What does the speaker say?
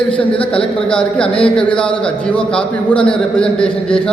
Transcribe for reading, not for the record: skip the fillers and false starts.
విషయం మీద కలెక్టర్ గారికి అనేక విధాలుగా జీవో కాపీ కూడా నేను రిప్రజెంటేషన్ చేసిన.